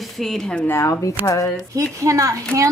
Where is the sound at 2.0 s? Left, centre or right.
Right.